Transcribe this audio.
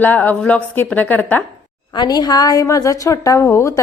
Vlog skip न करता. आणि हा आहे माझा छोटा भाऊ.